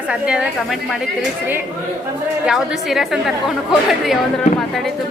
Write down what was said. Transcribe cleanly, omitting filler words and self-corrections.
ಸಾಧ್ಯ ಆದರೆ ಕಮೆಂಟ್ ಮಾಡಿ ತಿಳಿಸ್ರಿ. ಯಾವುದು ಸೀರಿಯಸ್ ಅಂತ ಅನ್ಕೊಂಡು ಹೋಗ್ಬೇಡ್ರಿ, ಯಾವ್ದಾರು ಮಾತಾಡಿದ್ದು.